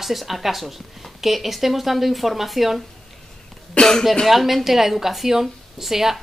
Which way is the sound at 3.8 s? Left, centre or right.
Left.